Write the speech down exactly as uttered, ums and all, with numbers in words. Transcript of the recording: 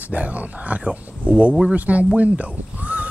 Down. I go, well, where's my window?